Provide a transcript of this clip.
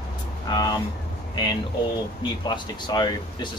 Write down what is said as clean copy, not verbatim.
And all new plastic. So this is